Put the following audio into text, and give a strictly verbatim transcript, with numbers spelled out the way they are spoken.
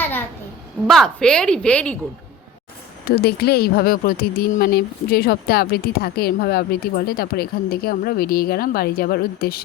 রাতে। বাহ, very very good. তো দেখলে এইভাবে প্রতিদিন মানে যে সপ্তাহে আবৃত্তি থাকে এরমভাবে আবৃত্তি বলে। তারপর এখান থেকে আমরা বেরিয়ে গেলাম বাড়ি যাবার উদ্দেশ্যে।